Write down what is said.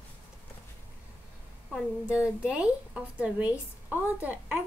On the day of the race, all the